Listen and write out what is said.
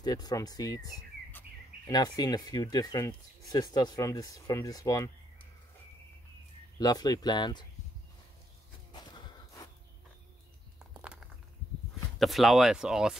It from seeds, and I've seen a few different cistus from this one. Lovely plant. The flower is awesome.